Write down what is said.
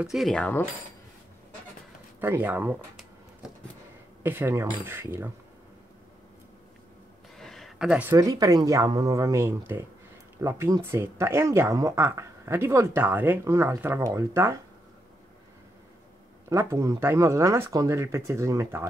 Tiriamo, tagliamo e fermiamo il filo. Adesso riprendiamo nuovamente la pinzetta e andiamo a rivoltare un'altra volta la punta in modo da nascondere il pezzetto di metallo.